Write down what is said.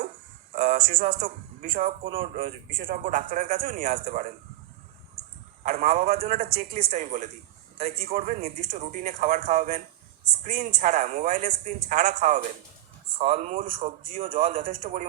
শিশু স্বাস্থ্য বিষয়ক কোনো বিশেষজ্ঞ ডাক্তারের কাছেও নিয়ে আসতে পারেন। আর মা বাবার জন্য একটা চেক লিস্ট আমি বলে দিই। তাহলে কী করবেন? নির্দিষ্ট রুটিনে খাবার খাওয়াবেন, স্ক্রিন ছাড়া, মোবাইলের স্ক্রিন ছাড়া খাওয়াবেন, ফলমূল, সবজি ও জল যথেষ্ট পরিমাণে।